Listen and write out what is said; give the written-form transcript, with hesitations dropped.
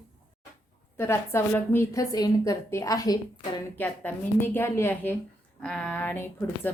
तर आजचा व्लॉग मी इथंच एंड करते आहे, कारण की आता मी निघाले आहे आणि पुढचं.